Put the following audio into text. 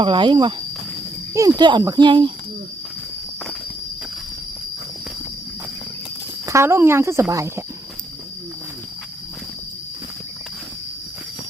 อกหลายยังวะ นี่ตัวอันบักใหญ่ ขาลงยางคือสบายแท้